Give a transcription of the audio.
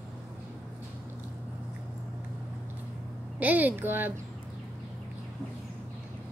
This is good.